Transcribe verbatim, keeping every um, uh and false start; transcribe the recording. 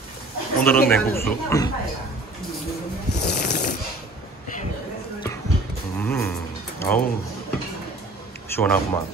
오늘은 냉국수. 음, 아우, 시원하구만.